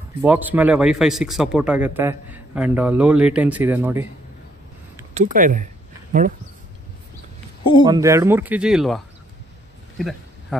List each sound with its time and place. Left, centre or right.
0.2 s a man's voice: centre
5.1 s speech: right
7.8 s a man's voice: centre
9.9 s a sound: centre